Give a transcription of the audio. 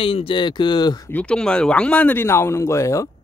이제 그 육종마늘, 왕마늘이 나오는 거예요.